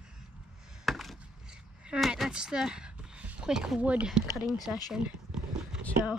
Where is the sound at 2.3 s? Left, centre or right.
Right.